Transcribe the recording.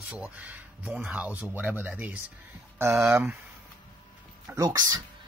Or Wohnhaus or whatever that is, looks.